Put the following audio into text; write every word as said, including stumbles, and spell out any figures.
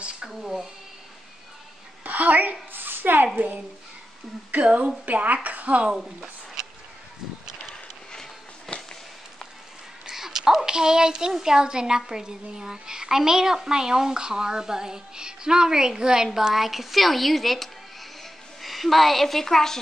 School. Part seven. Go back home. Okay, I think that was enough for Disneyland. I made up my own car, but it's not very good, but I could still use it. But if it crashes,